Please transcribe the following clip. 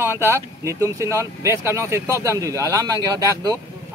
Anta netum si non West Karbi Anglong si top damjuilo. Alam abang ke hadak do.